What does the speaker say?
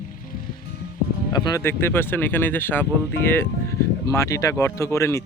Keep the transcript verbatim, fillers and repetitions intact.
আপনারা দেখতে পাচ্ছেন এখানে যে শাবল দিয়ে মাটিটা গর্ত করে নিচ্ছে।